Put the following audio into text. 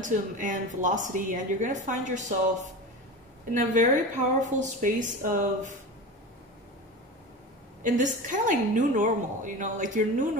And velocity, and you're going to find yourself in a very powerful space of, in this kind of like new normal, you know, like your new